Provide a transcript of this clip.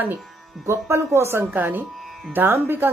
గొప్పల కోసం కాని డాంబికంగా.